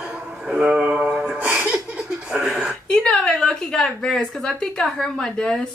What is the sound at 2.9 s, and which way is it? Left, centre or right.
A woman's voice, centre.